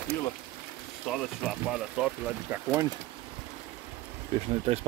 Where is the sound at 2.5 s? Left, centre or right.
Right.